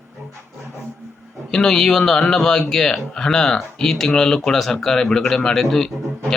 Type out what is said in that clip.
ಇನ್ನು ಈ ಒಂದು ಅನ್ನಭಾಗ್ಯ ಹಣ ಈ ತಿಂಗಳಲ್ಲೂ ಕೂಡ ಸರ್ಕಾರ ಬಿಡುಗಡೆ ಮಾಡಿದ್ದು.